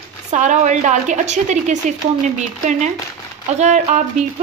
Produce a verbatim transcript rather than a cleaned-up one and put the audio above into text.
सारा ऑयल डाल के अच्छे तरीके से इसको हमने बीट करना है। अगर आप बीट।